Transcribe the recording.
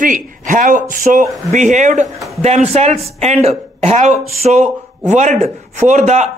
Have so behaved themselves and have so worked for the